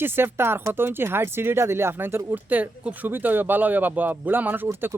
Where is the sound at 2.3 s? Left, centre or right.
Right.